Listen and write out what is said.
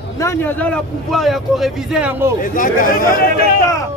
Nani aza na pouvoir ya koréviser yango?